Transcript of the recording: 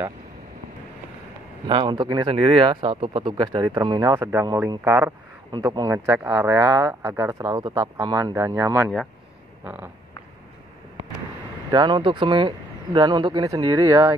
Nah, untuk ini sendiri ya, satu petugas dari terminal sedang melingkar untuk mengecek area agar selalu tetap aman dan nyaman ya. Nah. Dan untuk ini sendiri ya,